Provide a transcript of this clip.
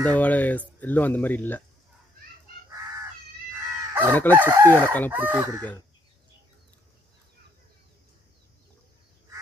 எந்த வாழை எள்ளும் அந்த மாதிரி இல்லை. எனக்கெல்லாம் சுற்றி ஏலக்காய்லாம் பிடிக்கவே பிடிக்காது.